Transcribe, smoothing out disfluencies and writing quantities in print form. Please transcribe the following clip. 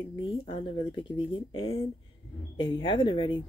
Me on the Really Picky Vegan, and if you haven't already,